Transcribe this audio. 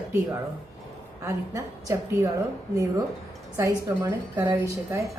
ચપટીવાળો, આ રીતના ચપટીવાળો નેવરો સાઈઝ પ્રમાણે કરાવી શકાય.